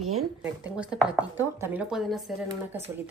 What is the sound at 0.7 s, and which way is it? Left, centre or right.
Speech, centre.